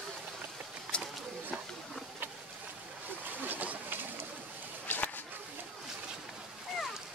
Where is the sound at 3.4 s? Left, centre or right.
Right.